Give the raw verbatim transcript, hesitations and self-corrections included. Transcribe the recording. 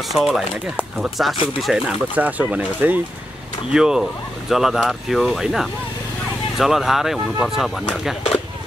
सवाल होइन क्या, हाम्रो चासोको विषय होइन। हाम्रो चासो भनेको चाहिँ यो जलधार थियो होइन, जलधारै हुनुपर्छ भन्ने हो क्या।